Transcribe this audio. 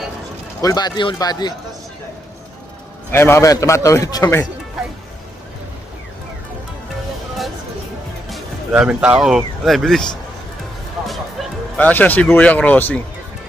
Whole body, whole body. Ay mga kabayan, tumatawid kami. Maraming tao. Ay, bilis. Para siyang Shibuya Crossing.